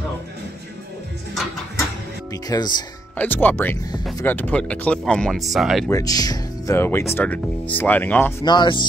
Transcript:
Because I had squat brain. I forgot to put a clip on one side, which the weight started sliding off. Not as